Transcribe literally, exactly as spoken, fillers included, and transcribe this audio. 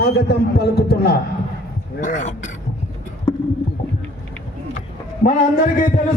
స్వాగతం పలుకుతున్నా. మన అందరికీ తెలుసు.